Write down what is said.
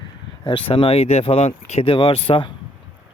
Eğer sanayide falan kedi varsa.